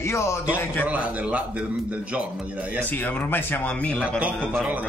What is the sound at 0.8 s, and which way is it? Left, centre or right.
Speech, right.